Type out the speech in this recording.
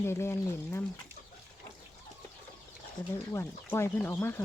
ได้แล่นเล่นนำ ก็เลยอ้วน ปล่อยเพิ่นออกมาข้าง